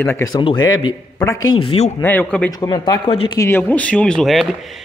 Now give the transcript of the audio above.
Na questão do Herbie, para quem viu, né, eu acabei de comentar que eu adquiri alguns filmes do Herbie.